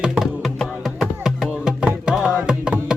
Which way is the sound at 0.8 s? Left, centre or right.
Centre.